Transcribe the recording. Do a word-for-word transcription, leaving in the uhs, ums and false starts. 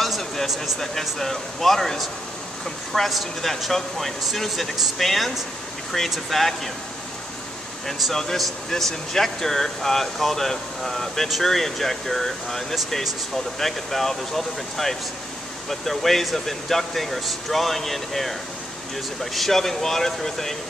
Because of this, as the, as the water is compressed into that choke point, as soon as it expands, it creates a vacuum. And so this, this injector, uh, called a uh, Venturi injector, uh, in this case it's called a Beckett valve, there's all different types, but they're ways of inducting or drawing in air. Use it by shoving water through a thing.